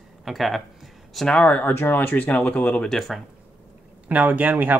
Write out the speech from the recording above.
Okay, so now our journal entry is going to look a little bit different. Now again, we have